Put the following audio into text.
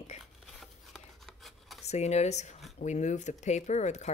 So you notice we move the paper or the card.